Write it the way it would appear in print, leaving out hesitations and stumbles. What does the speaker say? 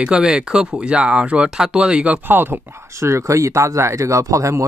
给各位科普一下啊，说它多了一个炮筒，是可以搭载这个炮台模。